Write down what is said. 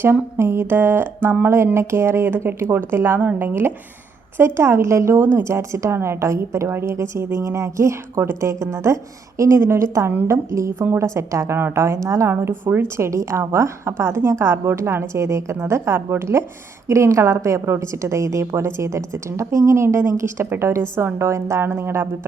ഇത് നമ്മൾ തന്നെ കെയർ ചെയ്ത് കെട്ടി കൊടുത്തില്ല എന്നുണ്ടെങ്കിൽ സെറ്റാവില്ലല്ലോ എന്ന് വിചാരിച്ചിട്ടാണ് കേട്ടോ ഈ പരിപാടിയൊക്കെ ചെയ്ത് ഇങ്ങനെ ആക്കി കൊടുത്തേക്കുന്നത്. ഇനി ഇതിനൊരു തണ്ടും ലീഫും കൂടെ സെറ്റാക്കണം കേട്ടോ, എന്നാലാണ് ഒരു ഫുൾ ചെടി ആവുക. അപ്പോൾ അത് ഞാൻ കാർഡ്ബോർഡിലാണ് ചെയ്തേക്കുന്നത്. കാർഡ്ബോർഡിൽ green colour paper ഒട്ടിച്ചിട്ട് ഇതേപോലെ ചെയ്തെടുത്തിട്ടുണ്ട്. അപ്പോൾ എങ്ങനെയുണ്ട്, നിങ്ങൾക്ക് ഇഷ്ടപ്പെട്ടോ, രസമുണ്ടോ, എന്താണ് നിങ്ങളുടെ അഭിപ്രായം?